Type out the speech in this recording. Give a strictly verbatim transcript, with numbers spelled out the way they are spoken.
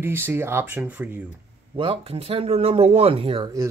D C option for you? Well, contender number one here is